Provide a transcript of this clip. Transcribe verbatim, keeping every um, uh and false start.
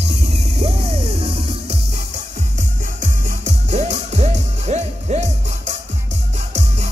เฮ้เฮ้เฮ้เฮ้.